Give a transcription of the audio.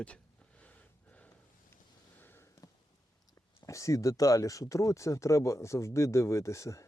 Всі деталі, що труться, треба завжди дивитися.